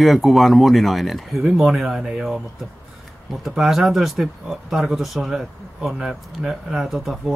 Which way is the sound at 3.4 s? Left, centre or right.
Centre.